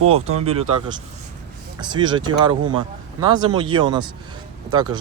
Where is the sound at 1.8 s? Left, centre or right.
Centre.